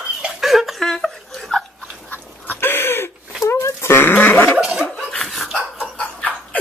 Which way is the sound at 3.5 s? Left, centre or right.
Left.